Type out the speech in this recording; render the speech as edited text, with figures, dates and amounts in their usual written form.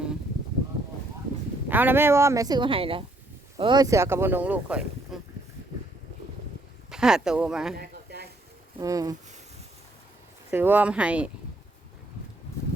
เอาละแม่ว่าแม่ซื้อมาให้แล้ว เอ้ยเสือกับบนงลูกข่อย ถ้าโตมา ซื้อวอมให้